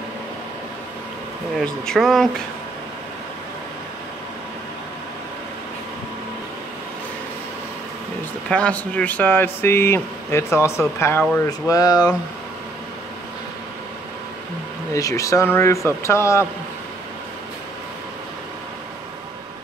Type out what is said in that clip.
There's the trunk. Here's the passenger side seat. It's also power as well. There's your sunroof up top.